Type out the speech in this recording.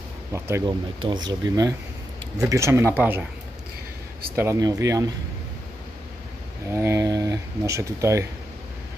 Dlatego my to zrobimy. Wypieczemy na parze. Starannie owijam nasze tutaj.